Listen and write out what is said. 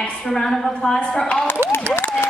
Extra round of applause for all the contestants.